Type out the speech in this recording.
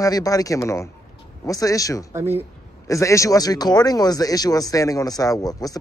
Have your body camera on. What's the issue? I mean, is the issue us recording or is the issue us standing on the sidewalk? What's the